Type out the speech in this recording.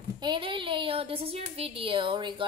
Hey there, Leo. This is your video regarding